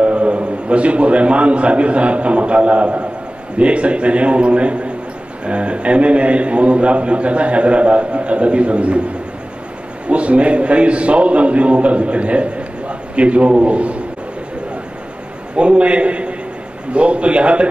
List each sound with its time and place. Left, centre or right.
0.0 s a man's voice: right
10.0 s a man's voice: right
15.5 s a man's voice: right